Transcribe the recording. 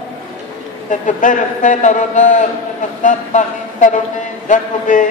Cette belle fête en l'honneur de nos Sainte Marie Salomé Jacobé.